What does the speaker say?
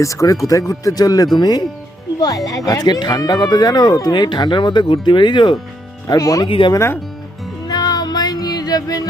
করে কোথায় ঘুরতে চললে তুমি? বলা আজকে ঠান্ডা কত জানো? তুমি এই ঠান্ডার মধ্যে ঘুরতে বেরিয়েছো। আর বনি কি যাবে না? না, আমায় নিয়ে যাবে।